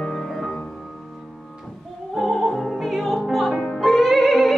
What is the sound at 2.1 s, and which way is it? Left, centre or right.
Music, centre.